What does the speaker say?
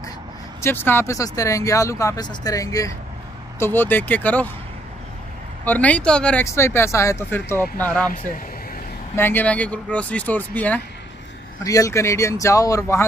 Chips कहाँ पे सस्ते रहेंगे, आलू कहाँ पे सस्ते रहेंगे, तो वो देख के करो। और नहीं तो अगर एक्स्ट्रा ही पैसा है तो फिर तो अपना आराम से महंगे महंगे ग्रोसरी स्टोर्स भी हैं, रियल कनेडियन जाओ और वहाँ।